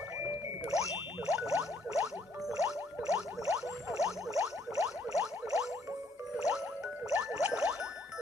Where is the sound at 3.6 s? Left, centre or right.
Centre.